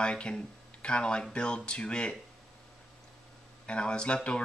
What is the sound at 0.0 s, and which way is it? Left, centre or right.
Speech, centre.